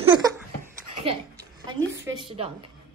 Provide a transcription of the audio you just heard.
Okay, I need space to dunk.